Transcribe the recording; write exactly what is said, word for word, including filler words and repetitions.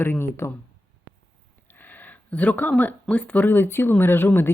Ринітом. З роками ми створили цілу мережу медичних.